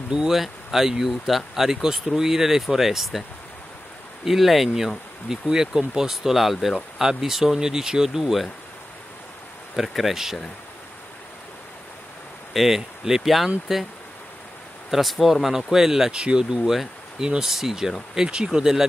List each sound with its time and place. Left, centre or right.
0.3 s speech: centre
9.8 s speech: centre
12.5 s speech: centre
14.9 s speech: centre
16.1 s speech: right
16.6 s speech: centre
17.2 s speech: centre